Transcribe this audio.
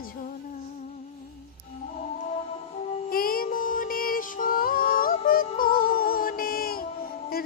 না। এ মনের সব কোণে।